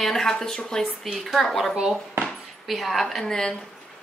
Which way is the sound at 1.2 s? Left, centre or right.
Centre.